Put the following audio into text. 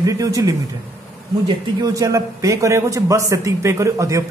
ହେଉଛି ଲିମିଟେଡ୍। ମୁଁ ଯେତିକି ହେଉଛି ହେଲା ପେ କରିବାକୁ ଅଛି, ବସ୍ ସେତିକି ପେ କରି, ଅଧିକ।